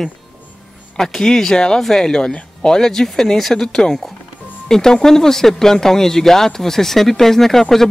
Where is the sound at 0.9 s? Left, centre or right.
Centre.